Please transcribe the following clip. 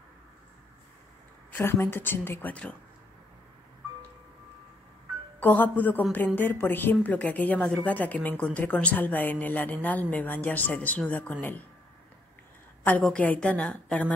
Fragmento 84. Koga pudo comprender, por ejemplo, que aquella madrugada que me encontré con Salva en el arenal me bañase desnuda con él. Algo que Aitana, la hermana